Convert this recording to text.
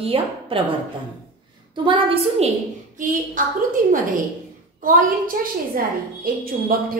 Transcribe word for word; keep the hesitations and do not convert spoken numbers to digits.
प्रवर्तन. तुम्हाला दिसून येईल की आकृतीमध्ये कॉईलच्या शेजारी एक चुंबक ठेव.